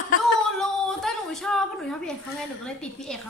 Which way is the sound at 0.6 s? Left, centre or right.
Centre.